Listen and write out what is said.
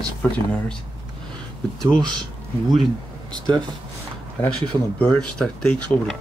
It's pretty weird. But those wooden stuff are actually from the birds that takes over the